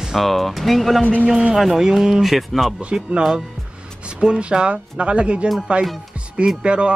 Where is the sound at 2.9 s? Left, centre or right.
Right.